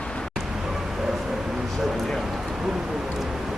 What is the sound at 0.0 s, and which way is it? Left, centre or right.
Vehicle, left.